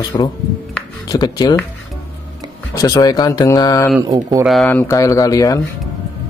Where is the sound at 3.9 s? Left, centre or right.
Centre.